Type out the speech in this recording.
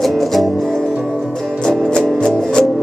(no speech)